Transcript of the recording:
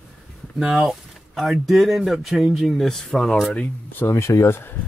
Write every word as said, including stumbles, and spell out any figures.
Now, I did end up changing this front already, so let me show you guys.